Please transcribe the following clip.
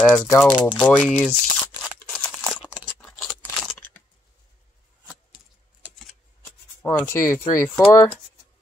Let's go, boys. 1, 2, 3, 4.